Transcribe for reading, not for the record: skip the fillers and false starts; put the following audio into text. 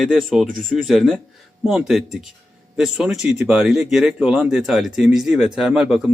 soğutucusu üzerine monte ettik. Ve sonuç itibariyle gerekli olan detaylı temizliği ve termal bakım.